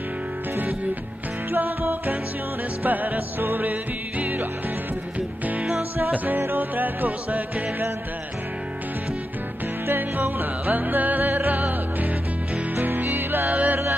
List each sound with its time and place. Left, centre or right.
1.5 s music: right
9.8 s music: right